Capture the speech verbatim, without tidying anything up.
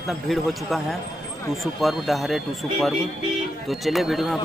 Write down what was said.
इतना भीड़ हो चुका है टूसू पर्व डहरे टूसू पर्व। तो चलिए वीडियो में।